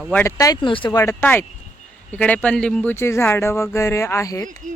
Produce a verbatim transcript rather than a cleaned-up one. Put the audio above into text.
वडतायत नुसते वडतायत. इकडे पण लिंबूची झाडं वगैरे आहेत.